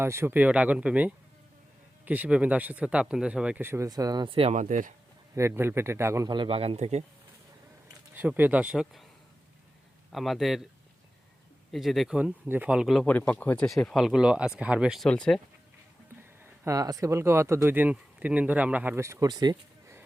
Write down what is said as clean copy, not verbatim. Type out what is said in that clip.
সুপ্রিয় ড্রাগন প্রেমী, কৃষিপ্রেমী দর্শক শ্রোতা, আপনাদের সবাইকে শুভেচ্ছা জানাচ্ছি আমাদের রেড ভেলভেটের ড্রাগন ফলের বাগান থেকে। সুপ্রিয় দর্শক, আমাদের এই যে দেখুন যে ফলগুলো পরিপক্ক হয়েছে, সেই ফলগুলো আজকে হারভেস্ট চলছে। আজকে বলতে হয়তো 2 দিন 3 দিন ধরে আমরা হারভেস্ট করছি।